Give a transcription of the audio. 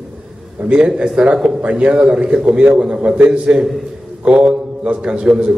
También estará acompañada la rica comida guanajuatense con las canciones de